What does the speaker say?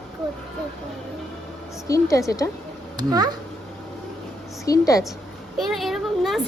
করতে পারে। Screen touch এটা? হ্যাঁ। Screen touch. এরকম না।